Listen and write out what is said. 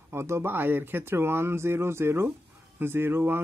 অথবা আই এর ক্ষেত্রে 1 0 0 0 1।